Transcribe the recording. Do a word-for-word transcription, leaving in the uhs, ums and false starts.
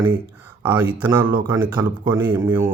ఆ ఇత్తనాల్లో కానీ కలుపుకొని మేము.